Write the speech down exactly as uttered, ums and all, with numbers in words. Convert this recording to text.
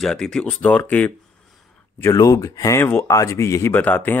जाती थी। उस दौर के जो लोग हैं वो आज भी यही बताते हैं।